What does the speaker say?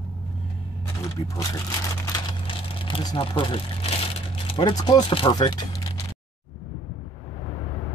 It would be perfect. But it's not perfect. But it's close to perfect.